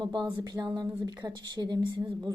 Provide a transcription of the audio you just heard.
Bazı planlarınızı birkaç kişiye demişsiniz.